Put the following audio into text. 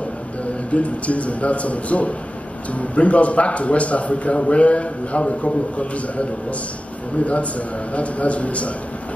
And engage with teams in that sort of zone. To bring us back to West Africa, where we have a couple of countries ahead of us, for me, that's really sad.